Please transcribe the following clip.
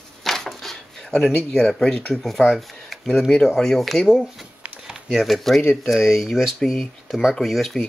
Underneath you got a braided 3.5mm audio cable. You have a braided USB to micro USB.